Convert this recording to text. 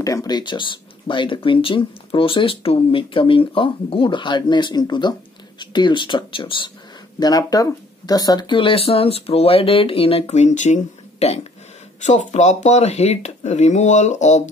Temperatures by the quenching process to becoming a good hardness into the steel structures. Then after, the circulations provided in a quenching tank. So proper heat removal of